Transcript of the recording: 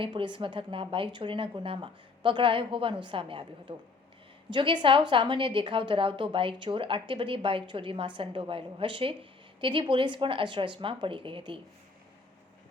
Police મથકના bike ચોરીના ગુનામાં પકડાયો હોવાનું સામે આવ્યું હતું. જો કે સાવ સામાન્ય દેખાવ ધરાવતો બાઇક ચોર આટલી બધી બાઇક ચોરીમાં સંડોવાયેલો હશે, તેથી પોલીસ પણ અચરજમાં પડી ગઈ હતી.